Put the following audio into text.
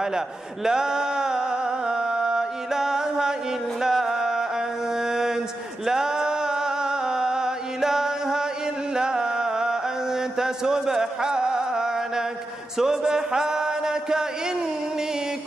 لا إله إلا أنت، لا إله إلا أنت، سبحانك، سبحانك إني.